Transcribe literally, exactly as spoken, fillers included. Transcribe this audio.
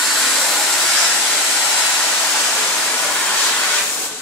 (no speech)